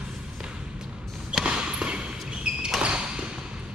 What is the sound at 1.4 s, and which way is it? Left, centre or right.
Basketball bounce, right.